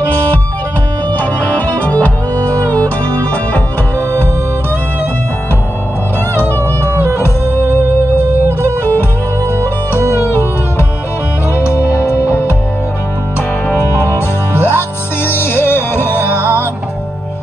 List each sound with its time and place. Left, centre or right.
1.1 s music: left
6.3 s music: left
9.6 s music: left
14.0 s music: left